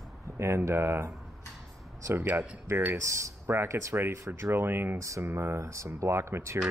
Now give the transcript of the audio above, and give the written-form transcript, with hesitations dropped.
And so we've got various brackets ready for drilling, some block material.